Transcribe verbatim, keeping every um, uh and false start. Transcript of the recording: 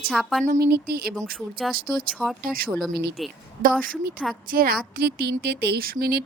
ছাপান্ন মিনিটে এবং সূর্যাস্ত ছটা ষোলো মিনিটে। দশমী থাকছে রাত্রি তিনটে তেইশ মিনিট।